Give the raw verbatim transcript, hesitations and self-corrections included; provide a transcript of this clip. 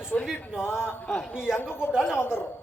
சொல்லிட்டோம், நீ எங்க கூப்பிட்டாலும் நான் வந்துடுறோம்.